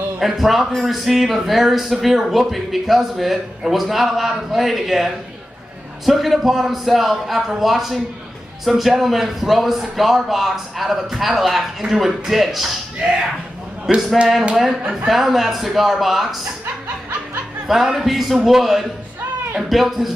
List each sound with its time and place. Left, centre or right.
0.2 s a man's voice: centre
13.0 s speech: centre
13.9 s a man's voice: centre
15.0 s a man's voice: centre
17.6 s a man's voice: centre